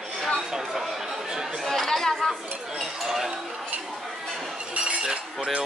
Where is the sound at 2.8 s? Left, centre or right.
Centre.